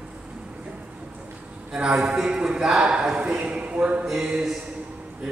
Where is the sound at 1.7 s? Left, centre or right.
Centre.